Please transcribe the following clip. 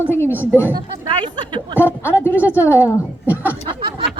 선생님이신데. 다 알아들으셨잖아요.